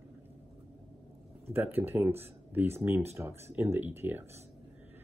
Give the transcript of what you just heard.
that contains these meme stocks in the ETFs.